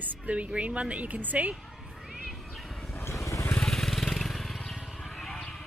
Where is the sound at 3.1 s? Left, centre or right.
Left.